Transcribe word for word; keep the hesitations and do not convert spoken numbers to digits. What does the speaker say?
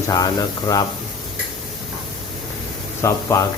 ช้านะครับ สัพพะ